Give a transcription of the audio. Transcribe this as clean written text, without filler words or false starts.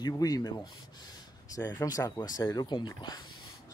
Du bruit, mais bon, c'est comme ça, quoi, c'est le comble, quoi.